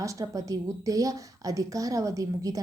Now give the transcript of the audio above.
ರಾಷ್ಟ್ರಪತಿ ಹುದ್ದೆಯ ಅಧಿಕಾರಾವಧಿ ಮುಗಿದ.